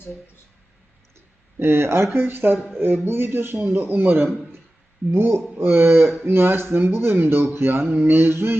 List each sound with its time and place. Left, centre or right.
1.5 s speech: right